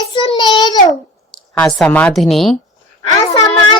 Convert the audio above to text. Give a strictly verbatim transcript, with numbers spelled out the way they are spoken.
యేసు లేరు. ఆ సమాధిని ఆ సమాధి.